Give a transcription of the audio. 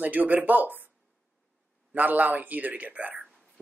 They do a bit of both, not allowing either to get better.